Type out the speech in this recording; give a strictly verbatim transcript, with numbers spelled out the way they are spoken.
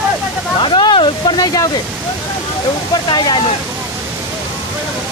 भागो, ऊपर नहीं जाओगे तो ऊपर कहाँ जाए लोग।